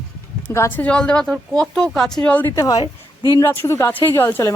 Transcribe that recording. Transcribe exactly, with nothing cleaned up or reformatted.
গাছে জল দেওয়া, তোর কত গাছে জল দিতে হয়, দিন রাত শুধু গাছেই জল চলে।